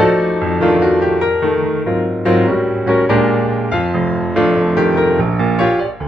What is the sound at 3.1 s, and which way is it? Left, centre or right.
Music, centre.